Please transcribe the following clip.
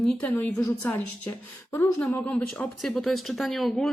No i wyrzucaliście. Różne mogą być opcje, bo to jest czytanie ogólne.